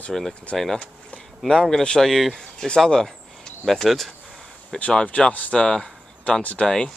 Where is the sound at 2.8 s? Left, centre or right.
Centre.